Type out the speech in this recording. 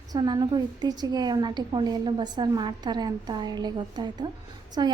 So ನನಗೂ ಇತ್ತೀಚೆಗೆ ನಾಟಿ ಕೋಳಿಯಲ್ಲೂ ಬಸ್ಸಾರು ಮಾಡ್ತಾರೆ ಅಂತ ಹೇಳಿ ಗೊತ್ತಾಯಿತು. ಸೊ.